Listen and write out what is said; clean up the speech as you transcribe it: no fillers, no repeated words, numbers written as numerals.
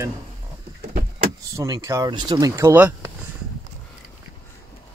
Stunning car and a stunning colour.